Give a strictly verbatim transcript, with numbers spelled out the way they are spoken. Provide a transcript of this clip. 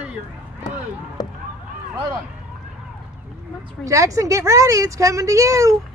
Right on. Jackson, get ready. It's coming to you.